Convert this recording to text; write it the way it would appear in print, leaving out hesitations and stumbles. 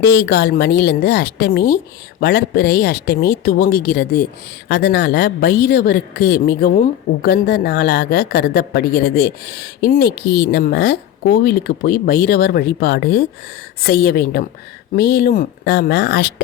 2:15 மணிலேருந்து அஷ்டமி, வளர்ப்பிறை அஷ்டமி துவங்குகிறது. அதனால் பைரவருக்கு மிகவும் உகந்த நாளாக கருதப்படுகிறது. இன்றைக்கி நம்ம கோவிலுக்கு போய் பைரவர் வழிபாடு செய்ய வேண்டும். மேலும் நாம்.